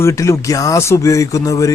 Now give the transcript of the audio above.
വീട്ടിൽ ഗ്യാസ് ഉപയോഗിക്കുന്നവർ.